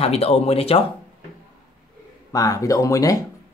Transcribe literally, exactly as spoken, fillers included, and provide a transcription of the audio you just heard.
វីដេអូមួយនេះចុះបាទវីដេអូមួយនេះ។